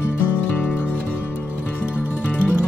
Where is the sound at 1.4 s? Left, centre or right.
Right.